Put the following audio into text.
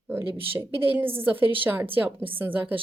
Böyle bir şey. Bir de elinizi zafer işareti yapmışsınız arkadaşlar.